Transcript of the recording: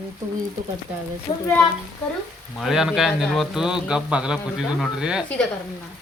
तू ही तो करता है वैसे तो। ಮಳೆ ಅನ್ಕ ನಿಲ್ವತ್ತು ಗಬ್ ಬಗಲ ಕೂತಿದ್ವಿ ನೋಡ್ರಿ. सीधा करना।